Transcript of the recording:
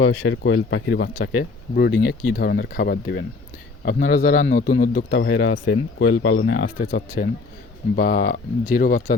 বয়সের কোয়েল পাখির বাচ্চাকে ব্রুডিংয়ে কী ধরনের খাবার দিবেন? আপনারা যারা নতুন উদ্যোক্তা ভাইরা আছেন, কোয়েল পালনে আসতে চাচ্ছেন বা জিরো বাচ্চা।